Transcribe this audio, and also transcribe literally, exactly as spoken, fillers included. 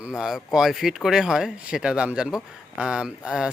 কয় ফিট করে হয় সেটার দাম জানবো। আম, আহ,